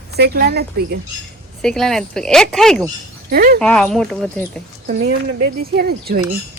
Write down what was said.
શેકલા નથી પી ગયા. શીખલા ને એક ખાઈ ગયું. હા, મોટું બધું હતું. તો મેં અમને 2 દિવસ ને જ જોયું.